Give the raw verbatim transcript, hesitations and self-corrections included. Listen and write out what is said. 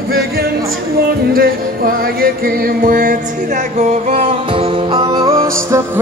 Begin to wonder why you came, where did I go wrong? I lost the.